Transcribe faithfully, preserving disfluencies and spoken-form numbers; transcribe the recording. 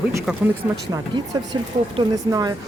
У них смачна піца в Сільпо, хто не знає.